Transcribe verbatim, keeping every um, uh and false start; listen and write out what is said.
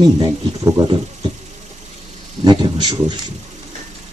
Mindenkit fogadott. Nekem a sors.